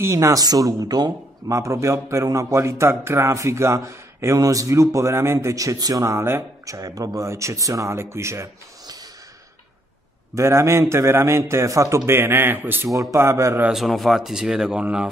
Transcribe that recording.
in assoluto, ma proprio per una qualità grafica e uno sviluppo veramente eccezionale, cioè proprio eccezionale. Qui c'è veramente veramente fatto bene, eh? Questi wallpaper sono fatti, si vede, con